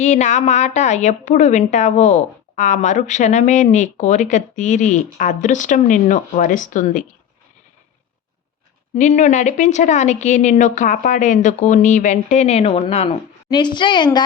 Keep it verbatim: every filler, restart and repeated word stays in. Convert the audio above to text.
ఈ నా మాట ఎప్పుడు వింటావో ఆ మరుక్షణమే నీ కోరిక తీరి అదృష్టం నిన్ను వరిస్తుంది. నిన్ను నడిపించడానికి, నిన్ను కాపాడేందుకు నీ వెంటే నేను ఉన్నాను. నిశ్చయంగా.